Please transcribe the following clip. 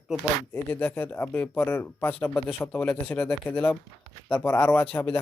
একটু পর এই যে দেখেন, আমি পরের 5 নম্বর যে শর্তাবলী আছে সেটা দেখিয়ে দিলাম। তারপর আরও আছে, আমি।